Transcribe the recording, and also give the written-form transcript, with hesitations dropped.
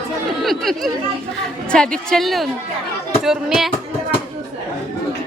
ചതിച്ചല്ലോ സുർമിയെ.